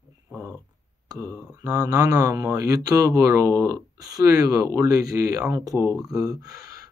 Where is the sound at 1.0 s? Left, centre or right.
Right.